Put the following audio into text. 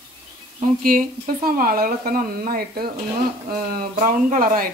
നോക്കിയേ, ഇപ്പം സവാളകളൊക്കെ നന്നായിട്ട് ഒന്ന് ബ്രൗൺ കളറായിട്ട്.